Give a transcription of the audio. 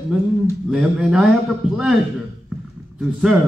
Lim, and I have the pleasure to serve.